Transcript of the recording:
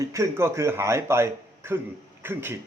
ครึ่งก็คือหายไปครึ่งครึ่งขีด